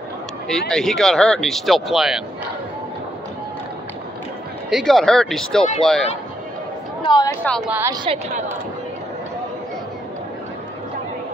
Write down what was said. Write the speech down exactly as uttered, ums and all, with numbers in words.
He, he got hurt and he's still playing. He got hurt and he's still playing. No, that's not a lie. I said time out.